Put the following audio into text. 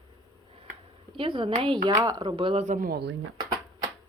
І за неї я робила замовлення.